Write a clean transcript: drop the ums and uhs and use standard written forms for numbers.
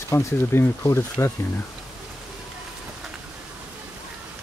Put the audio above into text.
Responses have been recorded forever, you know.